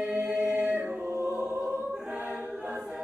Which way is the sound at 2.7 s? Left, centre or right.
Centre.